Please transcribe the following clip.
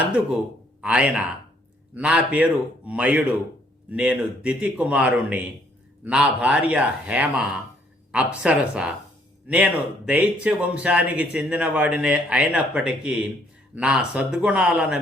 అందుకు ఆయన, నా పేరు మయుడు, నేను దితి కుమారుణ్ణి, నా భార్య హేమ అప్సరస. నేను దైత్య వంశానికి చెందినవాడినే అయినప్పటికీ నా సద్గుణాలను